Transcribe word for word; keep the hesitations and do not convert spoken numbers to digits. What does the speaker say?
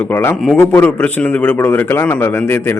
கொள்ளலாம். முகப்பரு பிரச்சனையிலிருந்து விடுபடுவதற்கெல்லாம் நம்ம வெந்தயத்தை.